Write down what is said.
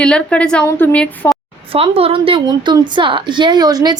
डीलरकडे जाऊन तुम्ही एक फॉर्म भरून देऊन तुमचा या योजनेचा.